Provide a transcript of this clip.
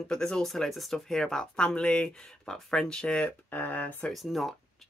But there's also loads of stuff here about family, about friendship, so it's not